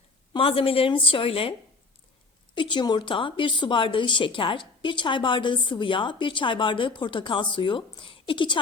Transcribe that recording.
Malzemelerimiz şöyle: 3 yumurta, 1 su bardağı şeker, 1 çay bardağı sıvı yağ, 1 çay bardağı portakal suyu, 2 çay